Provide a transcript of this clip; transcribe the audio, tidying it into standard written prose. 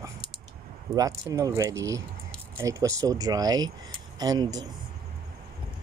Rotten already, and it was so dry. And